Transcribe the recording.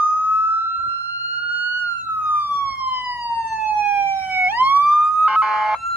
(no speech)